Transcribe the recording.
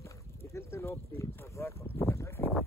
Y gente no, bicharracos.